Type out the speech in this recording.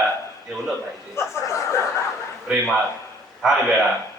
ठेवलं पाहिजे. प्रेमात फार वेळा.